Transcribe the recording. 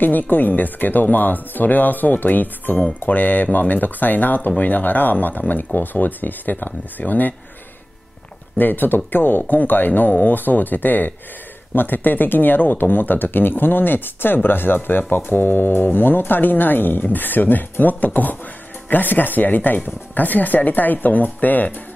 きにくいんですけど、まあ、それはそうと言いつつも、これ、まあ、めんどくさいなと思いながら、まあ、たまにこう掃除してたんですよね。で、ちょっと今回の大掃除で、まあ、徹底的にやろうと思った時に、このね、ちっちゃいブラシだとやっぱこう、物足りないんですよね。もっとこう、ガシガシやりたいと、ガシガシやりたいと思って、